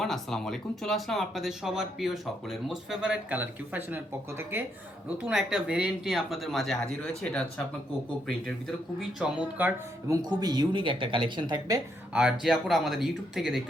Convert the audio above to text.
আসসালামু আলাইকুম। চলে আসলাম আপনাদের সবার প্রিয় সকলের most favourite colour Q ফ্যাশনের পক্ষ থেকে নতুন একটা ভেরিয়েন্ট নিয়ে আপনাদের মাঝে হাজির হয়েছে। এটা হচ্ছে আপনার কোকো প্রিন্টের ভিতরে খুবই চমৎকার এবং খুবই ইউনিক একটা কালেকশন থাকবে। আর যে আপুরা আমাদের ইউটিউব থেকে দেখতে